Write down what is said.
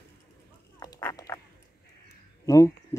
Ну,